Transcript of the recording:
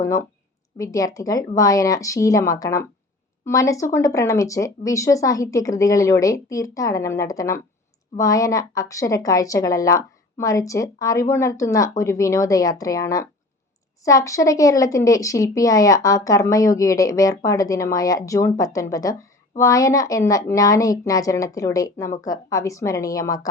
വിദ്യാർത്ഥികൾ വായന ശീലമാക്കണം. മനസ്സുകൊണ്ട് പ്രണമിച്ച് വിശ്വസാഹിത്യ കൃതികളിലൂടെ തീർത്ഥാടനം നടത്തണം. വായന അക്ഷരക്കാഴ്ചകളല്ല, മറിച്ച് അറിവുണർത്തുന്ന ഒരു വിനോദയാത്രയാണ്. സാക്ഷര കേരളത്തിന്റെ ശില്പിയായ ആ കർമ്മയോഗിയുടെ വേർപാട് ദിനമായ ജൂൺ 19 വായന എന്ന ജ്ഞാനയജ്ഞാചരണത്തിലൂടെ നമുക്ക് അവിസ്മരണീയമാക്കാം.